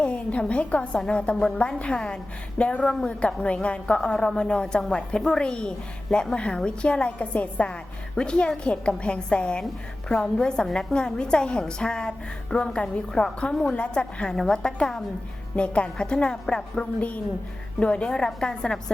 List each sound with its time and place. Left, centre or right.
0.0 s a woman's voice: left
2.8 s a woman's voice: centre
3.1 s a woman's voice: left
8.1 s a woman's voice: left
14.3 s a woman's voice: centre